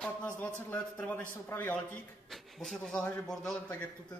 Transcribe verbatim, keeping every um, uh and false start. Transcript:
patnáct dvacet let trvat, než se opraví altík, bo se to zaháže bordelem, tak jak tu ten.